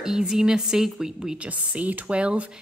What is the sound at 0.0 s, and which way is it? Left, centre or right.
A woman's voice, centre.